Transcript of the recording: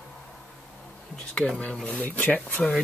Just going around with a leak check fluid.